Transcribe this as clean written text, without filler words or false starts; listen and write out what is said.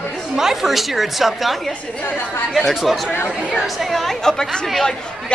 This is my first year at SupCon. Yes, it is. You got some folks right over here. Say hi. Oh, Becky's gonna be like, you